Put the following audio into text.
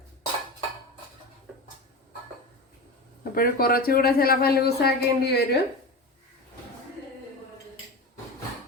അപ്പോൾ കുറച്ചുകൂടെ ചിലപ്പം ലൂസാക്കേണ്ടി വരും.